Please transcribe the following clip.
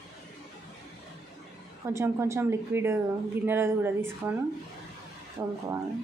కొంచెం కొంచెం లిక్విడ్ గిన్నెలో కూడా తీసుకొని తోముకోవాలి.